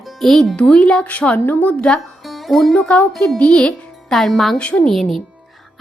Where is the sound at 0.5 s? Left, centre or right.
Left.